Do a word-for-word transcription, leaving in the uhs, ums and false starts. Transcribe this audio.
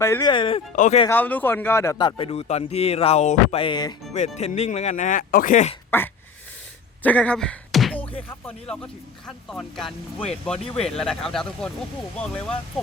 ไปเรื่อยเลย โอเคครับทุกคนก็เดี๋ยวตัดไปดูตอนที่เราไป weight training แล้วกันนะฮะ โอเค ไป เจอกันครับ โอเคครับ ตอนนี้เราก็ถึงขั้นตอนการ weight bodyweight แล้วนะครับนะทุกคน โอ้โห บอกเลยว่าผม